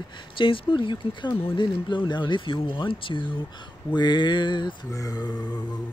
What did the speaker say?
James Moody, you can come on in and blow now if you want to. We're through.